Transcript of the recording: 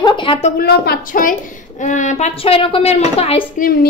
হোক, এতগুলো 5-6 রকমের মতো আইসক্রিম।